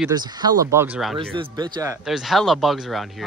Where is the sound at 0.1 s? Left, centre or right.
Centre.